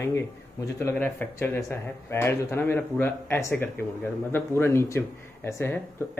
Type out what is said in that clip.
मुझे तो लग रहा है फ्रैक्चर जैसा है। पैर जो था ना मेरा पूरा ऐसे करके मुड़ गया, मतलब पूरा नीचे ऐसे है तो।